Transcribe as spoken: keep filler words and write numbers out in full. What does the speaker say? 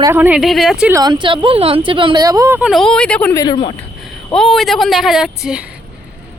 আমরা এখন হেঁটে হেঁটে যাচ্ছি, লঞ্চ চাপবো, লঞ্চ চেপে আমরা যাবো এখন। ওই দেখুন বেলুড় মঠ, ওই দেখুন দেখা যাচ্ছে।